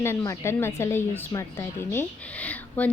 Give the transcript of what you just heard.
ನಾನು ಮಟನ್ ಮಸಾಲೆ ಯೂಸ್ ಮಾಡ್ತಾಯಿದ್ದೀನಿ. ಒಂದು.